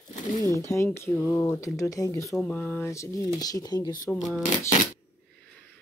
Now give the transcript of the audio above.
ཨ་ནི་thank you དོན་གྲུབ། Thank you so much. ཨ་ནི་ཡེ་ཤེས། Thank you so much.